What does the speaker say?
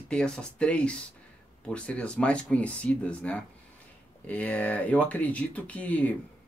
Citei essas três por serem as mais conhecidas, né? Eu acredito que